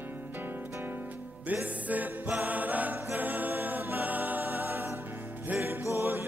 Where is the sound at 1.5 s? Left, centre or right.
Right.